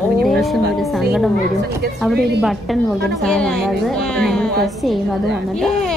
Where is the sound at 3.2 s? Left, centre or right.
Centre.